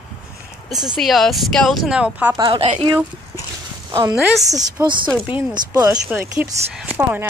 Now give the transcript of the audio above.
This is the skeleton that will pop out at you. This is supposed to be in this bush, but it keeps falling out.